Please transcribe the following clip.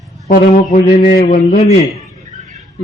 परमपूजनीय वंदनीय.